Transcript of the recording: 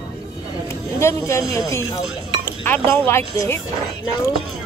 Let me get me a piece. I don't like this. No.